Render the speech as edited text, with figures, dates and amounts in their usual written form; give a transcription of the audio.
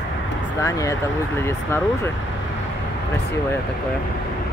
Здание это выглядит снаружи. Красивое такое.